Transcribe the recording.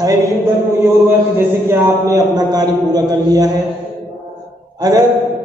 Have you done your work, जैसे कि आपने अपना कार्य पूरा कर लिया है। अगर